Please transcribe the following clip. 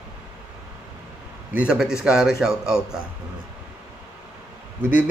Elizabeth Iscare, shout out ah. Good evening.